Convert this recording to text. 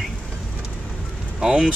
Home.